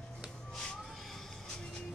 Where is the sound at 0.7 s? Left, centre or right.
Centre.